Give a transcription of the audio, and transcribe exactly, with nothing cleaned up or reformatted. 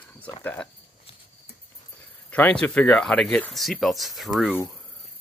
It's like that. Trying to figure out how to get seatbelts through.